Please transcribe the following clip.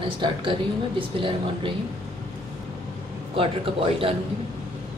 Start कर रही हूँ मैं। बिस्मिल्लाहिर्रहमानिर्रहीम। 1/4 कप ऑयल डालूँगी मैं।